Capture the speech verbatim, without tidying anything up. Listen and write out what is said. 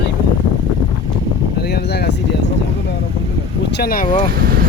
আর এখানে জায়গা সিরিয়াস বুঝছে না গো।